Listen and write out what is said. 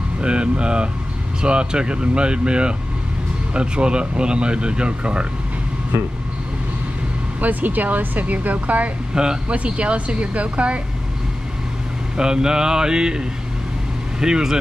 And so I took it and made me a, that's when I made the go-kart. Was he jealous of your go-kart? Huh? Was he jealous of your go-kart? No, he was in.